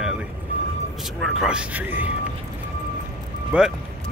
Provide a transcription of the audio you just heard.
Alley. Just run across the street. But